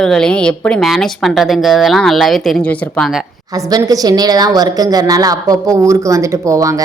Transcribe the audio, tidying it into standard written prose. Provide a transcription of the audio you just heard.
எப்படி மேனேஜ் பண்ணுறதுங்கிறதெல்லாம் நல்லாவே தெரிஞ்சு வச்சுருப்பாங்க. ஹஸ்பண்டுக்கு சென்னையில் தான் ஒர்க்குங்கிறனால அப்பப்போ ஊருக்கு வந்துட்டு போவாங்க.